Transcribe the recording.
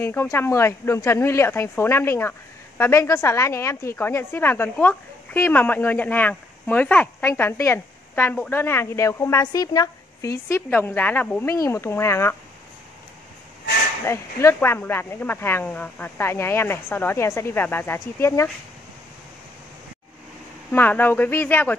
1010, đường Trần Huy Liệu, thành phố Nam Định ạ. Và bên cơ sở Lan nhà em thì có nhận ship hàng toàn quốc. Khi mà mọi người nhận hàng mới phải thanh toán tiền. Toàn bộ đơn hàng thì đều không bao ship nhá. Phí ship đồng giá là 40.000 một thùng hàng ạ. Đây, lướt qua một loạt những cái mặt hàng tại nhà em này, sau đó thì em sẽ đi vào báo giá chi tiết nhá. Mở đầu cái video của